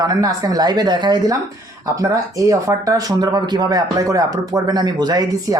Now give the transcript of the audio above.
জানেন না, আজকে আমি লাইভে দেখাই দিলাম। আপনারা এই অফারটা সুন্দরভাবে কীভাবে অ্যাপ্লাই করে অ্যাপ্রুভ করবেন আমি বুঝাই দিছি।